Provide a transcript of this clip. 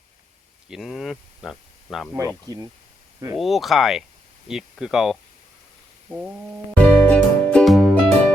กินนั่นน้ำ ไม่กิน โอ้ข่ายอีกคือเก่า โอ้